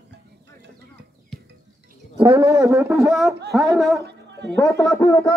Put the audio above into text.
Sailaiya je puisa haino botla phirokha.